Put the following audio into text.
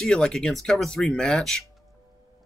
See, like against cover 3 match,